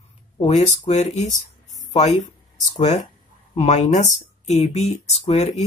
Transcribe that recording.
OA square is 5 square minus AB square.